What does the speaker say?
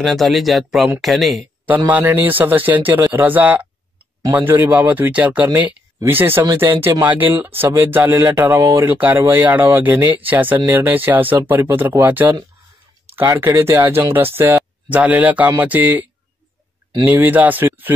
करण्यात आली, ज्यात प्रामुख्याने सन्माननीय सदस्यांचे रजा मंजुरीबाबत विचार करणे, विशेष समित्यांचे मागील सभेत झालेल्या ठरावावरील कार्यवाही आढावा घेणे, शासन निर्णय शासन परिपत्रक वाचन, काडखेडे ते अजंग रस्त्या झालेल्या कामाची निविदा.